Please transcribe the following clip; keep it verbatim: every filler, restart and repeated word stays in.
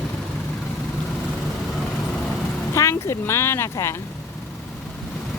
ทางขึ้นมานะคะ